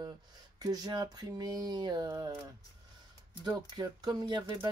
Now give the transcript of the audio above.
Que j'ai imprimé. Donc, comme il y avait